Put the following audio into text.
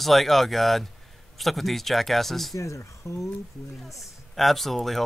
Like, oh god. I'm stuck with these jackasses. These guys are hopeless. Absolutely hopeless.